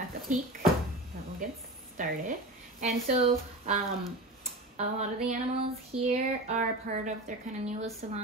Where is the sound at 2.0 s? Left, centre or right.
Right.